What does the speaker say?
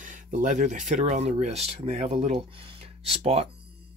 The leather, they fit around the wrist, and they have a little spot.